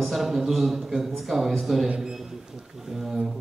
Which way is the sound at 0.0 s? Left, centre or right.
Centre.